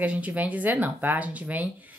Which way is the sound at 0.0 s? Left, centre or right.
Centre.